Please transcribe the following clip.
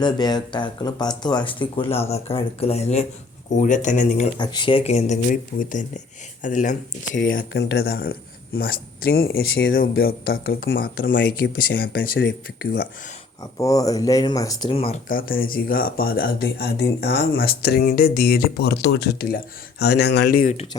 ഉപയോക്താക്കൾ 10 വർഷത്തിൽ കൂടുതൽ ആധാർ കാർഡ് എടുക്കില്ല. അതിന് കൂടെ തന്നെ നിങ്ങൾ അക്ഷയ കേന്ദ്രങ്ങളിൽ പോയി തന്നെ അതെല്ലാം ശരിയാക്കേണ്ടതാണ്. മസ്റ്ററിങ് ചെയ്ത ഉപയോക്താക്കൾക്ക് മാത്രമായിരിക്കും ഇപ്പോൾ ക്ഷേമ പെൻഷൻ ലഭിക്കുക. അപ്പോൾ എല്ലാവരും മസ്റ്ററിങ് മറക്കാതെ തന്നെ ചെയ്യുക. അപ്പോൾ അത് അത് അത് ആ മസ്റ്ററിങ്ങിന്റെ തീയതി പുറത്തു വിട്ടിട്ടില്ല. അത് ഞങ്ങളുടെ യൂട്യൂബ്.